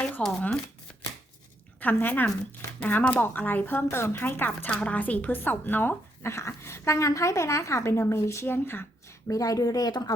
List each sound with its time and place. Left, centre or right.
0.2 s speech: centre
1.8 s a woman's voice: left